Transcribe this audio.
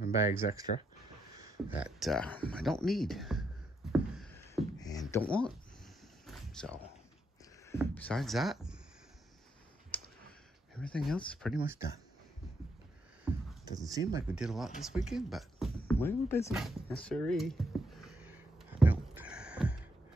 Bags extra that I don't need and don't want. So besides that, everything else is pretty much done. Doesn't seem like we did a lot this weekend, but we were busy. Yes, sirree. I don't.